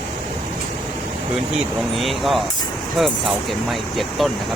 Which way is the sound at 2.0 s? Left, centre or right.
Centre.